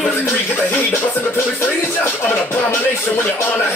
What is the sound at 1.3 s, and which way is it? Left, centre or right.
Music, left.